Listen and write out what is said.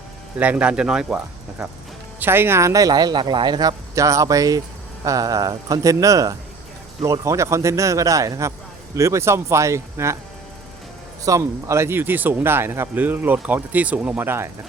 แรงดันจะน้อยกว่านะครับ ใช้งานได้หลายหลากหลายนะครับ จะเอาไป คอนเทนเนอร์ โหลดของจากคอนเทนเนอร์ก็ได้นะครับ หรือไปซ่อมไฟนะฮะ ซ่อมอะไรที่อยู่ที่สูงได้นะครับ หรือโหลดของจากที่สูงลงมาได้นะครับ